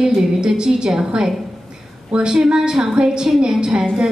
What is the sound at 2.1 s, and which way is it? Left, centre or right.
A woman's voice, right.